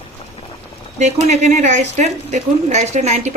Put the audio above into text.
দেখুন এখানে রাইসটা, দেখুন রাইসটা 90।